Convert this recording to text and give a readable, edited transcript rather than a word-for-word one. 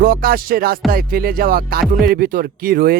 প্রকাশ্যে রাস্তায় ফেলে যাওয়া কার্টুনের ভিতর কি রয়েছে?